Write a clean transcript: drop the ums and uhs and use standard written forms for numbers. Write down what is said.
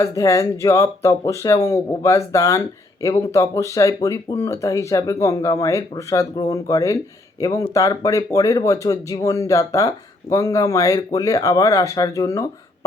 ধ্যান, জপ, তপস্যা এবং উপবাস, দান এবং তপস্যায় পরিপূর্ণতা হিসাবে গঙ্গা মায়ের প্রসাদ গ্রহণ করেন এবং তারপরে পরের বছর জীবনদাতা গঙ্গা মায়ের কোলে আবার আসার জন্য।